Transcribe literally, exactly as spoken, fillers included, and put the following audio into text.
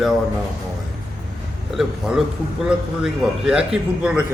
দেওয়া না হয়, তাহলে ভালো ফুটবলার কোথা থেকে পাবে? সে একই ফুটবলার।